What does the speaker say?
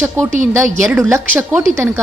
ಕೋಟಿಯಿಂದ 2 ಲಕ್ಷ ಕೋಟಿ ತನಕ.